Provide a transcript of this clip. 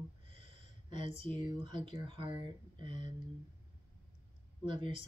As you hug your heart and love yourself.